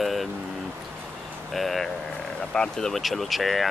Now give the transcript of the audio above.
La parte dove c'è l'oceano.